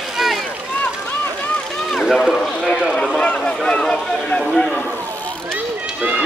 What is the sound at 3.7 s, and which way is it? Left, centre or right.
Speech, centre.